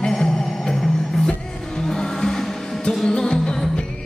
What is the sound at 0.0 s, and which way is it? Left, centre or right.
Music, centre.